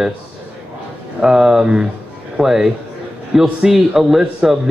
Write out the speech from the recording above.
This play, you'll see a list of